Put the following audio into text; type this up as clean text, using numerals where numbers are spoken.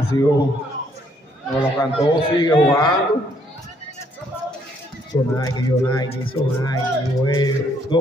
No lo cantó, sigue jugando. So Nike, yo Nike, so Nike, yo.